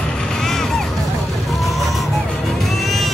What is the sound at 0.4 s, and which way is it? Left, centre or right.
Music, centre.